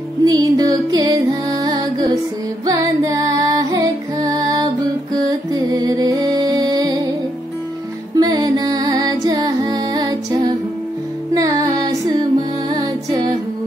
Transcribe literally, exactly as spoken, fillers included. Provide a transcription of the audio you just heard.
नींदों के धागों से बांधा है ख्वाब को तेरे। मैं ना जहाँ चाहूँ ना आसमां चाहूँ।